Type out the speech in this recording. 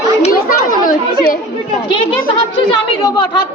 মিশা মনে হচ্ছে। কে কে ভাবছো যে আমি রোবট? হাত।